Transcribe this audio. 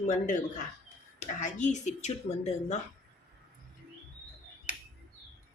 เหมือนเดิมค่ะนะคะ20 ชุดเหมือนเดิมเนาะ